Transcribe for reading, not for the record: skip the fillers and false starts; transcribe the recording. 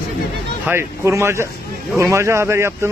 Hayır, kurmaca haber yaptığınız.